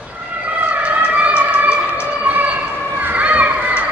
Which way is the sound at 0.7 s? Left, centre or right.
Right.